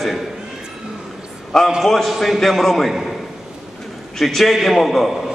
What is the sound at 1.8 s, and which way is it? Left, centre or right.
A man's voice, centre.